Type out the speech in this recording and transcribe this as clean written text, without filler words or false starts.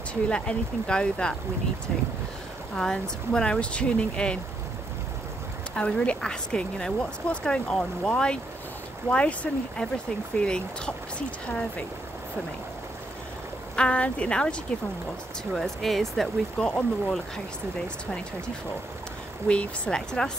To let anything go that we need to. And when I was tuning in, I was really asking, you know, what's going on? Why is suddenly everything feeling topsy-turvy for me? And the analogy given was to us is that we've got on the roller coaster that is 2024. We've selected our